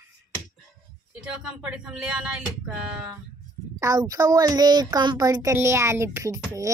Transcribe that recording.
इठवा कम पड़ी हम ले आना लिपका। तो बोल दे कम पड़ी तो ले आले फिर से।